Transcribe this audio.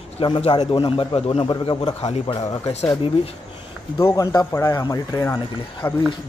इसलिए हम लोग जा रहे हैं 2 नंबर पर। 2 नंबर पर क्या पूरा खाली पड़ा हुआ है। कैसे अभी भी 2 घंटा पड़ा है हमारी ट्रेन आने के लिए। अभी।